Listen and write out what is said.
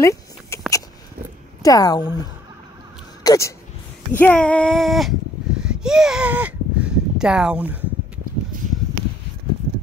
Down. Good. Yeah. Yeah. Down.